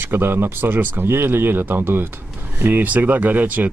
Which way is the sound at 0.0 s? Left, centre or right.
Right.